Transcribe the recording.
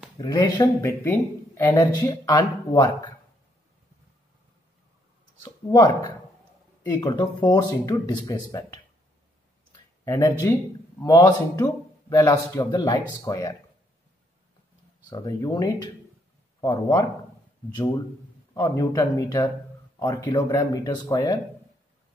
Relation between energy and work. So work equal to force into displacement. Energy, mass into velocity of the light square. So the unit for work, joule or Newton meter or kilogram meter square.